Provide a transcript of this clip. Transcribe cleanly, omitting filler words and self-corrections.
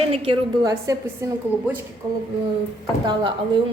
Вареники робила, все постійно колобочки катала, але у